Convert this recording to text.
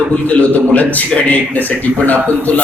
कबूल केलं होतं मुलांची गाणी ऐकण्यासाठी, पण आपण तुला.